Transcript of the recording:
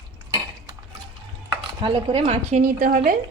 ভালো করে মাখিয়ে নিতে হবে।